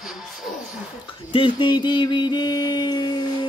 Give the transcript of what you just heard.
Disney DVD!